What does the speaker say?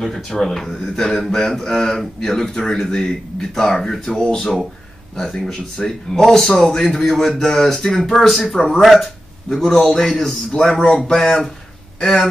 Luca Turilli. Italian band. Yeah, Luca Turilli, the guitar virtuoso, I think we should say. Also, the interview with Stephen Pearcy from Ratt, the good old 80s glam rock band. And